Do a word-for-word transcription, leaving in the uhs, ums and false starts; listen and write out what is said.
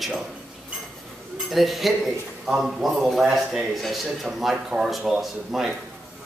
Other. And it hit me on one of the last days. I said to Mike Carswell, I said, Mike,